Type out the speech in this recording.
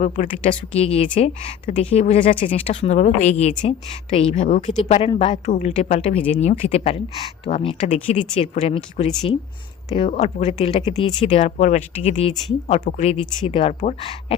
উপরের দিকটা শুকিয়ে গিয়েছে। তো দেখেই বোঝা যাচ্ছে জিনিসটা সুন্দরভাবে হয়ে গিয়েছে। তো এইভাবেও খেতে পারেন বা একটু উল্টে পাল্টে ভেজে নিয়েও খেতে পারেন। তো আমি একটা দেখিয়ে দিচ্ছি এরপরে আমি কী করেছি। তো অল্প করে তেলটাকে দিয়েছি, দেওয়ার পর ব্যাটারটিকে দিয়েছি, অল্প করে দিচ্ছি। দেওয়ার পর।